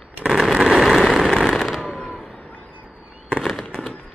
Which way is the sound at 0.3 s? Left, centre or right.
Centre.